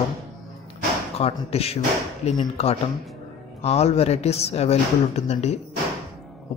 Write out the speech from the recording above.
Cotton tissue, linen cotton, all varieties available ఉంటుందండి.